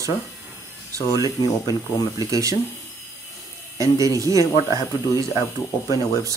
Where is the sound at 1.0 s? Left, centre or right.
Left.